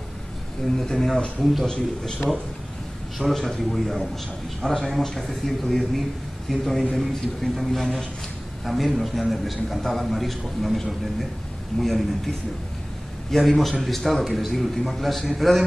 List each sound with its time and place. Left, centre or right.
0.7 s speech: centre
1.4 s a man's voice: centre
3.2 s a man's voice: centre
13.4 s a man's voice: centre